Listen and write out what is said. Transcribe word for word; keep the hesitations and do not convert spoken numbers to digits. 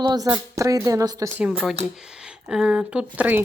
Було за три дев'яносто сім вроді. Е, Тут три.